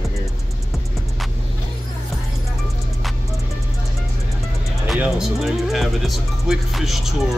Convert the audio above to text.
Here. Hey yo, so there you have it. It's a quick fish tour.